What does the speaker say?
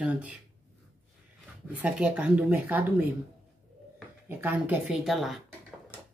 Isso aqui é carne do mercado mesmo. É carne que é feita lá.